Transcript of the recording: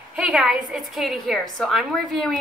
Hey guys, it's Katie here. So I'm reviewing